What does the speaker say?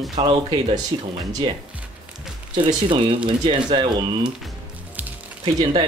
卡拉 OK 的系统文件。这个系统文件在我们配件代。